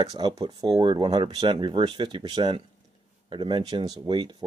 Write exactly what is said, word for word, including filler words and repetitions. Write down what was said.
Output forward one hundred percent, reverse fifty percent. Our dimensions, weight.